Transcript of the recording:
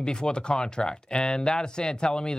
Before the contract. And that is telling me